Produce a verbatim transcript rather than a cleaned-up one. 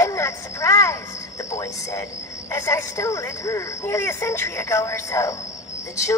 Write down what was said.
I'm not surprised, the boy said, as I stole it hmm, nearly a century ago or so. The children.